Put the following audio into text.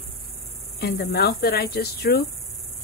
And the mouth that I just drew.